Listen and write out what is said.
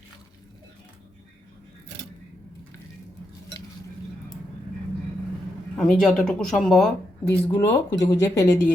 আমি যতটুকু সম্ভব বীজগুলো খুঁজে খুঁজে ফেলে দিয়ে।